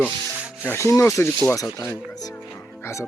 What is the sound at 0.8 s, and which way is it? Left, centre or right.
Speech, left.